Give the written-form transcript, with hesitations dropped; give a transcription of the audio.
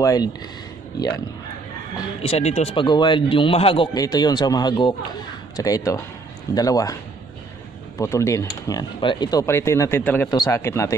Wild. Yan. Isa dito sa pag-wild, yung mahagok, ito yon sa mahagok. Tsaka ito, dalawa. Putol din. Yan. Ito, palitin natin talaga ito sakit natin.